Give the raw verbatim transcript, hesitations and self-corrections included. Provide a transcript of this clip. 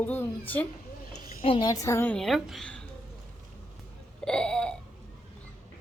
Olduğum için onları tanımıyorum. Ee,